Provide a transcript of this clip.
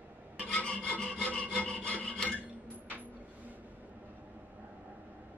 (no speech)